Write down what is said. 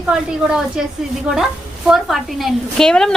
Quality కూడా వచ్చేసి ఇది కూడా 449. కేవలం.